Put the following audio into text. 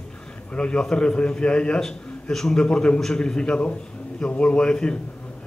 Bueno, yo hacer referencia a ellas, es un deporte muy sacrificado. Yo vuelvo a decir,